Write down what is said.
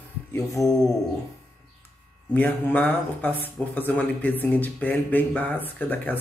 Eu vou me arrumar, vou fazer uma limpezinha de pele bem básica, daqui.